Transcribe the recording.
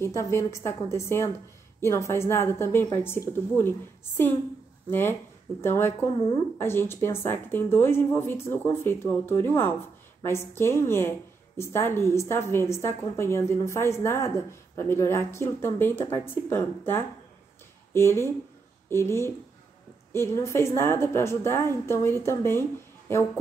Quem está vendo o que está acontecendo e não faz nada também participa do bullying? Sim, né? Então, é comum a gente pensar que tem dois envolvidos no conflito, o autor e o alvo. Mas quem está ali, está vendo, está acompanhando e não faz nada para melhorar aquilo, também está participando, tá? Ele não fez nada para ajudar, então ele também é o